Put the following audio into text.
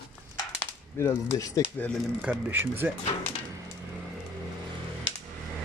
Biraz destek verelim kardeşimize.